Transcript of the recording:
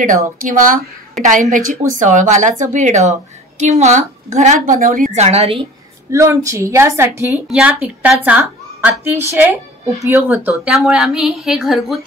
किंवा डाळिंबाची उसळ, वालाचं बेडं किंवा घरात बनवली जाणारी लोणची यासाठी या तिखटाचा अतिशय उपयोग होतो. त्यामुळे आम्ही हे घरगुती.